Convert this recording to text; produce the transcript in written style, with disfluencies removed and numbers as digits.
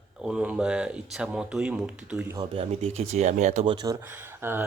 ইচ্ছা মতোই মূর্তি তৈরি হবে। আমি দেখেছি, আমি এত বছর।